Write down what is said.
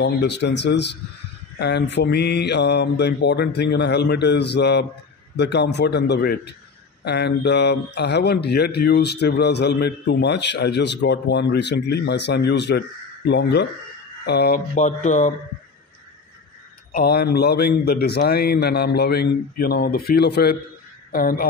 Long distances. And for me, the important thing in a helmet is the comfort and the weight. And I haven't yet used Tiivra's helmet too much. I just got one recently. My son used it longer. But I'm loving the design and I'm loving, you know, the feel of it. And